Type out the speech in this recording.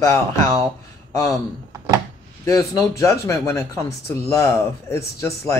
About how there's no judgment when it comes to love. It's just like